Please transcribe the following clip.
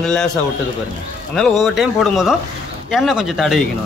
லேசாக விட்டுது பாருங்கள். அதனால் ஒவ்வொரு டைம் போடும்போதும் எண்ணெய் கொஞ்சம் தடவிக்கணும்.